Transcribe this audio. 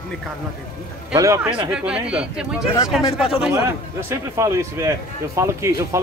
Comer carne lá dentro. Valeu a pena? Recomenda? Eu recomendo pra todo mundo. Eu sempre falo isso, eu falo que.